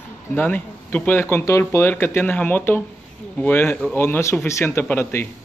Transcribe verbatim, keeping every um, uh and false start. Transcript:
Dani, ¿tú puedes con todo el poder que tienes a moto? ¿O, es- o no es suficiente para ti?